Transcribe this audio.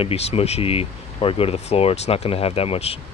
To be smushy or go to the floor. It's not going to have that much.